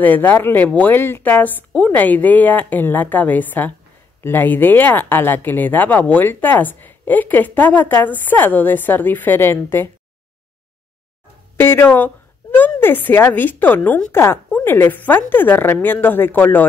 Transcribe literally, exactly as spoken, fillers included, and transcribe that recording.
De darle vueltas una idea en la cabeza. La idea a la que le daba vueltas es que estaba cansado de ser diferente. Pero, ¿dónde se ha visto nunca un elefante de remiendos de colores?